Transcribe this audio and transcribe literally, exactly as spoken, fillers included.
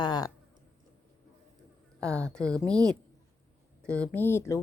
ถือมีด ถือมีดหรือ